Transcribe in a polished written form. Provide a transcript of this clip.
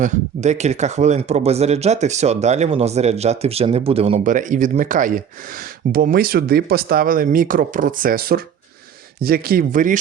Декілька хвилин пробує заряджати, все, далі воно заряджати вже не буде, воно бере і відмикає. Бо ми сюди поставили мікропроцесор, який вирішує.